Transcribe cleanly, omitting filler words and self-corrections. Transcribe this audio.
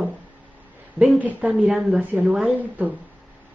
¿Ven que está mirando hacia lo alto?